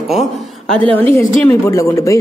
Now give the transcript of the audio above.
இருக்கும். அதில் வந்து HDMI போர்ட்டில் கொண்டு போய்.